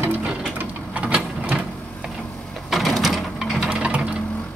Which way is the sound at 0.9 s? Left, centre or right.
Right.